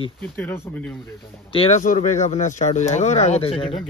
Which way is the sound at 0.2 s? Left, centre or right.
Centre.